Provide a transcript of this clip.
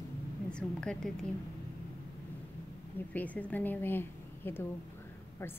मैं जूम कर देती हूँ। ये फेसेस बने हुए हैं, ये दो, और।